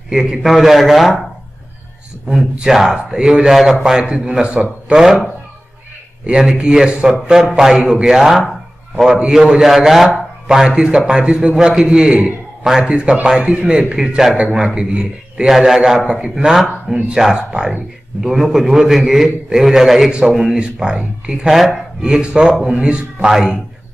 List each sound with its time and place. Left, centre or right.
0.1 s a man's voice: centre
2.2 s a man's voice: centre
3.2 s speech: right
3.4 s a man's voice: centre
5.0 s a man's voice: centre
6.4 s a man's voice: centre
13.9 s a man's voice: centre
14.8 s a man's voice: right